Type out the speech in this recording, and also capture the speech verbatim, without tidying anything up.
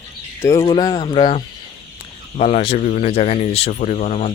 তো ওগুলা আমরা বাংলাদেশের বিভিন্ন জায়গায় নিজস্ব পরিবহনের মাধ্যমে।